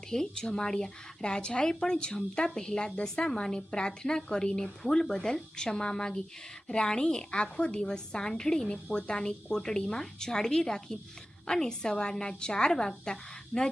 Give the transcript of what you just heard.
જમાડ્યા. રાજાએ પણ જમતા પહેલાં દશામાને પ્રાર્થના કરીને ભૂલ બદલ ક્ષમા માગી. રાણીએ આખો દિવસ સાંઢળીને પોતાની કોટડીમાં જાળવી રાખી અને સવારના 4 વાગતા.